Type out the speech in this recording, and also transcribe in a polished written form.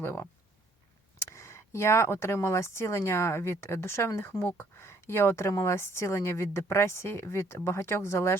Я отримала зцілення від душевних мук, я отримала зцілення від депресії, від багатьох залежностей.